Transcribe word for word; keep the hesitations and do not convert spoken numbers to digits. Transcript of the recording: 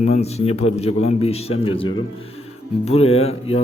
için yapılabilecek olan bir işlem yazıyorum. Buraya.